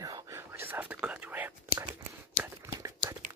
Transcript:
Now I just have to cut your hair. Cut, cut, cut.